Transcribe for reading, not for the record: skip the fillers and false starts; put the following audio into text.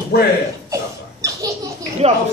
Rare. Get off.